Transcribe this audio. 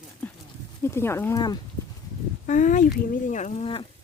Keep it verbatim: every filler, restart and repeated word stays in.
มีแต่หยอดงามๆอ้าอยู่พี่มีแต่หยอดงาม